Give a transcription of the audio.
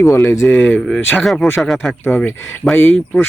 বলে যে শাখা প্রশাখা থাকতে হবে। বা এই।